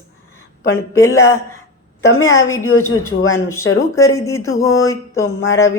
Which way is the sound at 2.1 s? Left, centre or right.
Left.